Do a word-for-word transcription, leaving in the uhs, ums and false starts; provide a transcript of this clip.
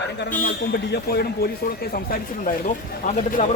കാരണം നമ്മൾ അല്പം മുമ്പ് ഡി എഫ് ഒയോടും പോലീസോടൊക്കെ സംസാരിച്ചിട്ടുണ്ടായിരുന്നു. ആ ഘട്ടത്തിൽ അവർ.